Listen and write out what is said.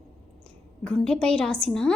గుండెపై రాసిన.